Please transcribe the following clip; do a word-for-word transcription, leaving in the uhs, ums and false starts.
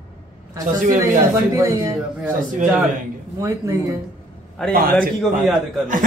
शशि भैया भी आएंगे। बंटी नहीं है। शशि भैया भी आएंगे। मोहित नहीं है। अरे एक लड़की को भी याद कर लो।